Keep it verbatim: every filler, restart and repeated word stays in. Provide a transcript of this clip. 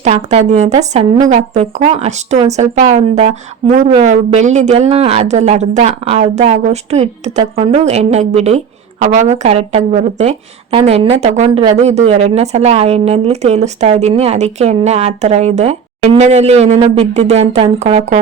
ಹಾಕ್ತಾ ಇದ್ದೀನಿ ಅಂತ ಸಣ್ಣಗೆ ಹಾಕಬೇಕು. ಅಷ್ಟು ಒಂದು ಸ್ವಲ್ಪ ಒಂದು ಮೂರು ಬೆಳ್ಳಿದೆಯಲ್ಲ, ಅದ್ರಲ್ಲಿ ಅರ್ಧ ಅರ್ಧ ಆಗೋಷ್ಟು ಹಿಟ್ಟು ತಗೊಂಡು ಎಣ್ಣೆಗೆ ಬಿಡಿ, ಅವಾಗ ಕರೆಕ್ಟಾಗಿ ಬರುತ್ತೆ. ನಾನು ಎಣ್ಣೆ ತಗೊಂಡಿರೋದು ಇದು ಎರಡನೇ ಸಲ ಆ ಎಣ್ಣೆಯಲ್ಲಿ ತೇಲಿಸ್ತಾ ಇದ್ದೀನಿ, ಅದಕ್ಕೆ ಎಣ್ಣೆ ಆ ಥರ ಇದೆ. ಎಣ್ಣೆಯಲ್ಲಿ ಏನೇನೋ ಬಿದ್ದಿದೆ ಅಂತ ಅನ್ಕೊಳಕ್.